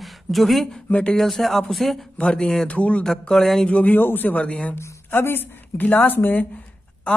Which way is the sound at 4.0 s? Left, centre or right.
Left.